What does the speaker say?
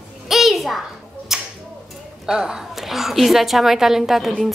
Iza! Iza, cea mai talentată din